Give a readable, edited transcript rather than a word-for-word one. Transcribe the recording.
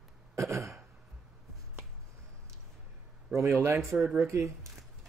Romeo Langford, rookie.